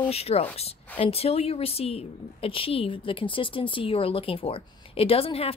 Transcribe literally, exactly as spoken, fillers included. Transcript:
Strokes until you receive, achieve the consistency you are looking for. It doesn't have